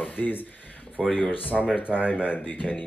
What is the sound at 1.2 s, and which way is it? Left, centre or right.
Speech, left.